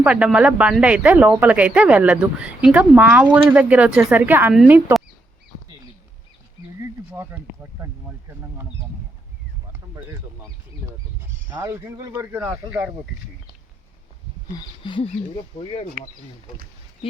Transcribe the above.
పడడం వల్ల బండి అయితే లోపలికైతే వెళ్ళదు. ఇంకా మా ఊరి దగ్గర వచ్చేసరికి అన్ని ఎడింటి పోతానికి పట్టానికి మళ్ళీ చిన్నగా పోను. వర్షం పడేట్టున్నాం. నాలుగు చినుకులు పడితే అసలు దారి కొట్టింది. ఎవరో పోయారు మొత్తం.